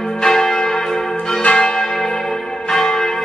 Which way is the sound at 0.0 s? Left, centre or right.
Centre.